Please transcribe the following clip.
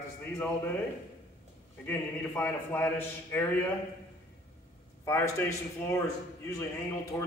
Practice these all day. Again, you need to find a flattish area. Fire station floor is usually angled toward